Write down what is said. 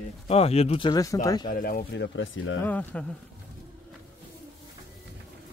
A, ieduțele sunt aici? Da, care le-am oprit de prăsilă.